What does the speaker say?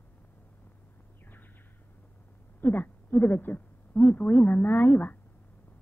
ഇതാ, ഇത് വെച്ചു. നീ പോയി നന്നായി വാ.